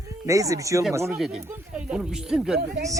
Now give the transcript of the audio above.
Neyse bir şey olmaz. Onu dedim. Bunu biçtim de.